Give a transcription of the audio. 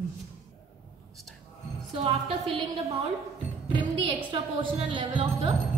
So after filling the mold, trim the extra portion and level of the